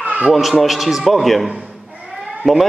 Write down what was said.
W łączności z Bogiem.